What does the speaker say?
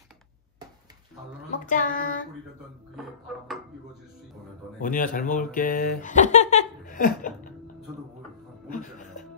먹자. 원희야, 잘 먹을게. 저도 모르잖아요.